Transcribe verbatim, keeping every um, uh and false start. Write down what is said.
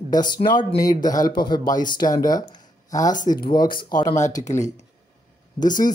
does not need the help of a bystander as it works automatically. This is